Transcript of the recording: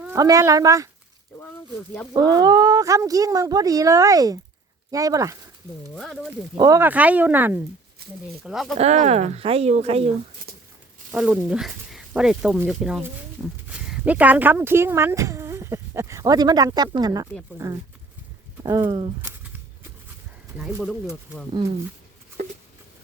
เอาแม่นแล้วแม่นบ่ แต่ว่ามันคือเสียม โอ้คำคิงมึงพอดีเลยใหญ่บ่ล่ะ บ่ดูมันถึงเสียม โอ้ก็ไข่อยู่นั่น นั่นเด็กก็ล็อกก็ เออไข่อยู่ไข่อยู่ก็ลุ่นอยู่ก็ได้ต้มอยู่พี่น้องมีการค้ำคิงมัน โอ้ที่มันดังแต๊บงั้นเนาะ เสียบ เออ ไหนบ่ลงเดือด อืม